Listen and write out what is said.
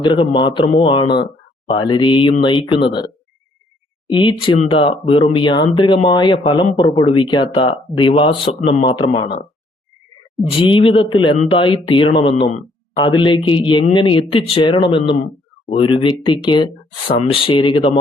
ആഗ്രഹം മാത്രമോ ആണ് പലരെയും നയിക്കുന്നത്. ഈ ചിന്ത വെറും യാന്ത്രികമായ ഫലം പുറപ്പെടുവിക്കാത്ത ദിവാസ്വപ്നം മാത്രമാണ്. ജീവിതത്തിൽ എന്തായി തീരണമെന്നും അതിലേക്ക് എങ്ങനെ എത്തിച്ചേരണമെന്നും ഒരു വ്യക്തിക്ക് സംശയരഹിതമായ.